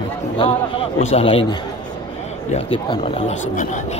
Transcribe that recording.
Kembali usaha lainnya diaktifkan oleh Allah Subhanahu wa taala.